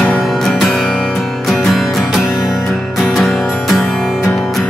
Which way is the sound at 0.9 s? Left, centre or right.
Centre.